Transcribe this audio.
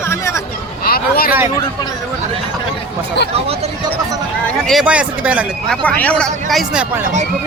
ए बायासारखी बाया लागले, एवढा काहीच नाही पाळण्यात.